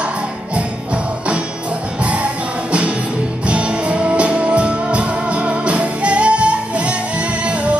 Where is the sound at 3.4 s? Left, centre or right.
Right.